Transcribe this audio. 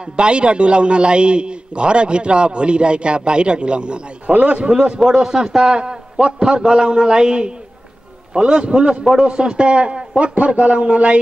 बाहिर डुलाउनलाई, घरभित्र भोलिरहेका बाहिर डुलाउनलाई। फलोस् फुलोस् बडो संस्था पत्थर गलाउनलाई, फलोस् फुलोस् बडो संस्था पत्थर गलाउनलाई।